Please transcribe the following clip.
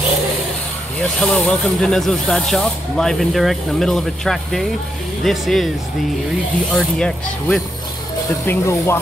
Yes, hello, welcome to Nezo's Bad Shop, live and direct in the middle of a track day. This is the RDX with the Bingo.